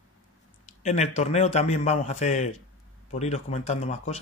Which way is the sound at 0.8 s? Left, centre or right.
Centre.